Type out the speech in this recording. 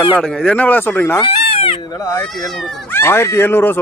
வெள்ளாடுங்க. இது என்ன விலை சொல்கிறீங்களா? விலை 1700. 1700.